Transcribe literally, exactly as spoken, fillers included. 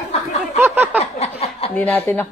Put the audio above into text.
Hindi natin.